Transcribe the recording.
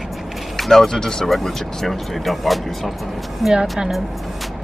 Now, is it just a regular chicken sandwich? They dump barbecue sauce on it? Yeah, kind of.